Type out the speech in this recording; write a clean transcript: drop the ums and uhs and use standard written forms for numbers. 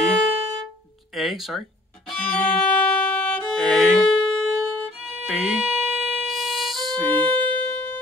A, sorry, G, A, B, C.